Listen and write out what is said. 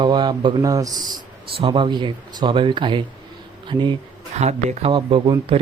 बघणं स्वाभाविक आहे आणि हा देखावा बघून तरी.